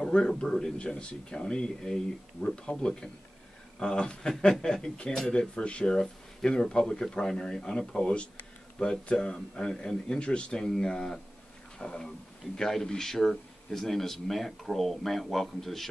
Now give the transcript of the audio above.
A rare bird in Genesee County, a Republican candidate for sheriff in the Republican primary, unopposed, but an interesting guy to be sure. His name is Matt Kroul. Matt, welcome to the show.